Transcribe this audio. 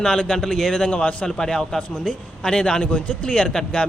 4 గంటలు ఏ విధంగా వర్షాలు పడే అవకాశం ఉంది అనే దాని గురించి క్లియర్ కట్గా.